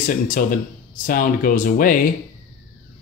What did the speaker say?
It until the sound goes away.